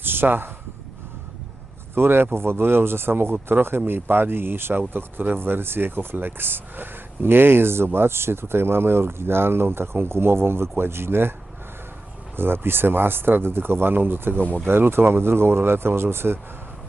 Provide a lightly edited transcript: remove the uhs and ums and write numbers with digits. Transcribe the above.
Powietrza, które powodują, że samochód trochę mniej pali niż auto, które w wersji EcoFlex nie jest. Zobaczcie, tutaj mamy oryginalną taką gumową wykładzinę z napisem Astra dedykowaną do tego modelu. Tu mamy drugą roletę, możemy sobie